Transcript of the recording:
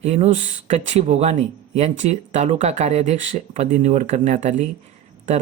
इनुस कच्छी भोगानी यांची तालुका कार्याध्यक्षपदी निवड करण्यात आली. तर.